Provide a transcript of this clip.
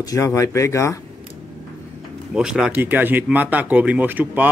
Já vai pegar. Mostrar aqui que a gente mata a cobra e mostra o pau.